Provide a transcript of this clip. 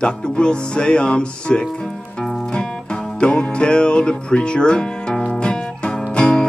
Doctor will say I'm sick. Don't tell the preacher.